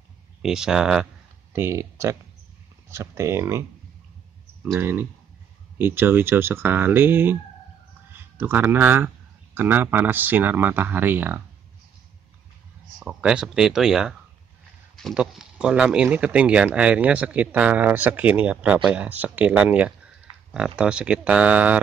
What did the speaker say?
Bisa dicek seperti ini. Nah, ini hijau-hijau sekali, itu karena kena panas sinar matahari ya. Oke, seperti itu ya. Untuk kolam ini ketinggian airnya sekitar segini ya, berapa ya, sekilan ya, atau sekitar